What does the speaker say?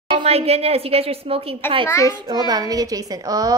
Oh my goodness, you guys are smoking pipes. Here, hold on, let me get Jason. Oh.